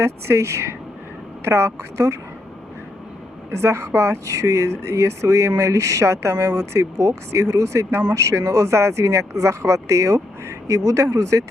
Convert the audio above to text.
Цей трактор захвачує своїми ліщатами оцей бокс і грузить на машину. От зараз він як захватив і буде грузити.